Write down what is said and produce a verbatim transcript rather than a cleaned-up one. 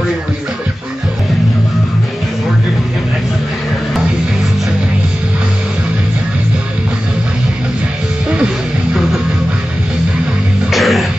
We're giving him extra.